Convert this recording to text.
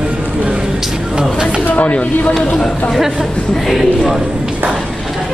Onion. Li voglio tutta.